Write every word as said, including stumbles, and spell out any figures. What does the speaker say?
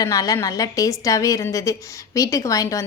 நல்லா டேஸ்ட்டாகவே இருந்தது. வீட்டுக்கு வாங்கிட்டு வந்து.